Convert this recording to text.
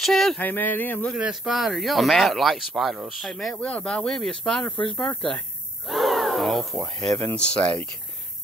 Said. Hey, Matt M, look at that spider. Well, Matt likes spiders. Hey, Matt, we ought to buy Webby a spider for his birthday. Oh, for heaven's sake.